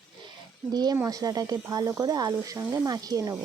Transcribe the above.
দিয়ে মশলাটাকে ভালো করে আলুর সঙ্গে মাখিয়ে নেব।